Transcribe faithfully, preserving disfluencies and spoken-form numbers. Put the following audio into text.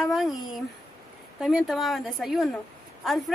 Y también tomaban desayuno. Al